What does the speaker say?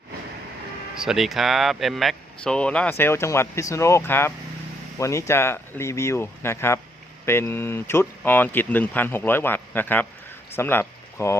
สวัสดีครับ MMAX Solar Cell จังหวัดพิษณุโลกครับ วันนี้จะรีวิวนะครับ เป็นชุด on grid 1,600 วัตต์นะครับสำหรับขอ